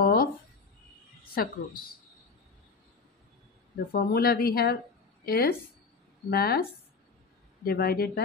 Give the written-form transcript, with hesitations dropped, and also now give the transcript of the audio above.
Of sucrose. The formula we have is mass divided by